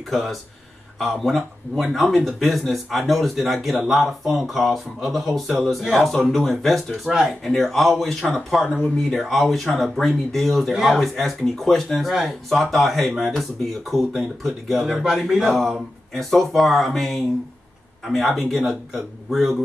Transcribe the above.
Because when I'm in the business, I notice that I get a lot of phone calls from other wholesalers and also new investors. Right. And they're always trying to partner with me. They're always trying to bring me deals. They're always asking me questions. Right. So I thought, hey, man, this would be a cool thing to put together. Let everybody meet up. And so far, I mean, I've been getting a real,